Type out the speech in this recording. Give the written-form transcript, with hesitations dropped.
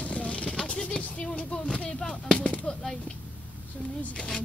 So after this, do you want to go and play about and we'll put like some music on?